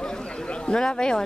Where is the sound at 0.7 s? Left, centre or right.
Left.